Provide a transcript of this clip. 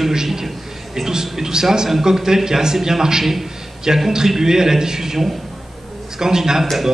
Biologique. Et tout ça, c'est un cocktail qui a assez bien marché, qui a contribué à la diffusion scandinave d'abord.